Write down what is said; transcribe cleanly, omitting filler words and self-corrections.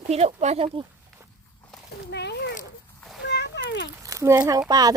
พี่ลูกมาทางพี่ เมื่อทางป่า.